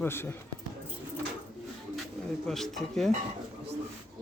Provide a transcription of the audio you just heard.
পাশে, এই পাশ থেকে।